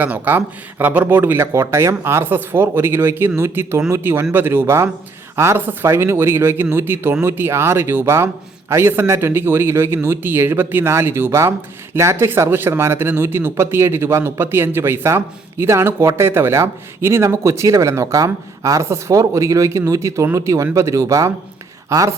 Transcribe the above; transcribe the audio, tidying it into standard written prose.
നോക്കാം. Rubber board വില Kottayam RSS 4 ഒരു കിലോയ്ക്ക് 199 രൂപ. RSS 5-ന് ഒരു കിലോയ്ക്ക് 196 രൂപ. ISNR 20-ക്ക് ഒരു കിലോയ്ക്ക് 174 രൂപ. ലാറ്റക്സ് 60 ശതമാനത്തിന് 137 രൂപ 35 പൈസ. ഇതാണ് കോട്ടയത്തെ വില. ഇനി നമുക്ക് കൊച്ചിയിലെ വില നോക്കാം. RSS 4 ഒരു കിലോയ്ക്ക് 199 രൂപ.